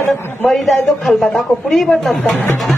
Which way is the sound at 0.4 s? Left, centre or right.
Centre.